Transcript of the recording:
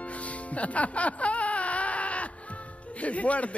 ¡Qué fuerte!